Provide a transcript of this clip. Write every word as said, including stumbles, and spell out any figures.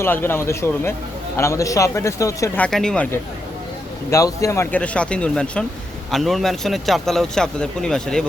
চলে আসবেন আমাদের শোরুমে। আর আমাদের শপ অ্যাড্রেসটা হচ্ছে ঢাকা নিউ মার্কেট, গাউসিয়া মার্কেটের সাথে নূর ম্যানশন। আর নূর ম্যানশনের চারতলা হচ্ছে আপনাদের পূর্ণিমা শাড়ি।